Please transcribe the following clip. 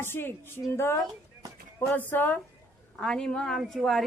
नाशिक, शिंद, पळस आणि मग आमची वारी.